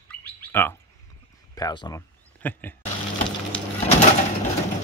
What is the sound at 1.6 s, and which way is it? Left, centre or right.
Speech, centre.